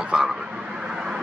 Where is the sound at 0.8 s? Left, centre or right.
Centre.